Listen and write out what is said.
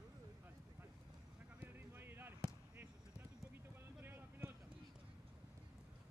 Dale, dale. Ya cambié el ritmo ahí, dale. Eso, sentate un poquito cuando entrega la pelota.